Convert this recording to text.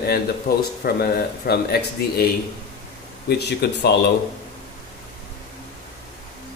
And the post from XDA, which you could follow.